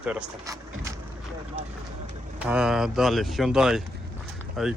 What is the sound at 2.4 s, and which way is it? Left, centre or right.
Speech, centre.